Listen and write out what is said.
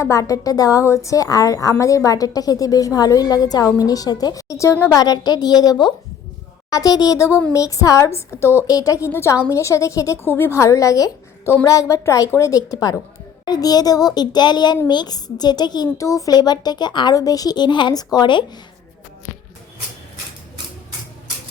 বাটারটা দেওয়া হচ্ছে, আর আমাদের বাটারটা খেতে বেশ ভালোই লাগে চাউমিনের সাথে, এর জন্য বাটারটা দিয়ে দেবো। সাথে দিয়ে দেবো মিক্স হার্বস। তো এটা কিন্তু চাউমিনের সাথে খেতে খুবই ভালো লাগে, তোমরা একবার ট্রাই করে দেখতে পারো। আর দিয়ে দেবো ইটালিয়ান মিক্স, যেটা কিন্তু ফ্লেভারটাকে আরও বেশি এনহ্যান্স করে।